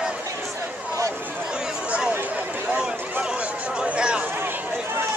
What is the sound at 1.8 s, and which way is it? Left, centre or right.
Chatter, right.